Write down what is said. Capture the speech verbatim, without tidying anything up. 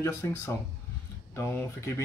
De ascensão. Então fiquei bem.